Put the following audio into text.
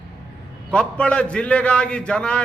ಕೊಪ್ಪಳ ಜಿಲ್ಲೆಗಾಗಿ ಜನ.